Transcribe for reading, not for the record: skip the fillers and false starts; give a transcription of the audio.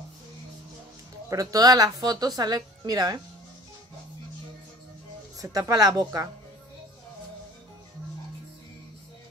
Pero todas las fotos sale, mira, ¿ve? Se tapa la boca.